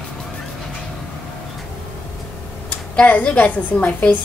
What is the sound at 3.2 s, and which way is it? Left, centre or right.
A woman's voice, left.